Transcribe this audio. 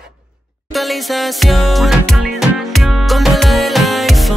Actualización, como la del iPhone.